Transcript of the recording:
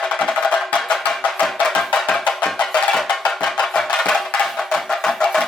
(no speech)